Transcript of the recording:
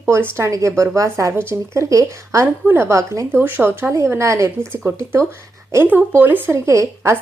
Police ಠಾಣೆಗೆ ಬರುವ ಸಾರ್ವಜನಿಕರಿಗೆ ಅನುಕೂಲವಾಗಲೆಂದು ಶೌಚಾಲಯವನ್ನು ನಿರ್ಮಿಸಿಕೊಟ್ಟಿದ್ದು, ಇಂದು ಪೊಲೀಸರಿಗೆ.